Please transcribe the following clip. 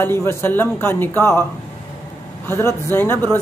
वसल्लम का निकाह हज़रत ज़ैनब।